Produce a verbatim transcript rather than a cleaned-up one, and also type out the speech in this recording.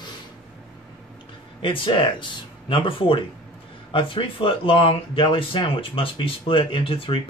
It says, number forty, a three-foot long deli sandwich must be split into three.